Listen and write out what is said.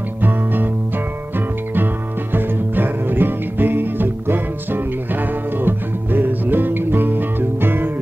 Cloudy days are gone somehow. There's no need to worry.